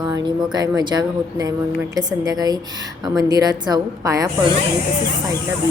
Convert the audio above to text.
आणि मग काय मजा होत नाही, म्हणून म्हटलं संध्याकाळी मंदिरात जाऊ, पाया पडू आणि तसंच साईडला.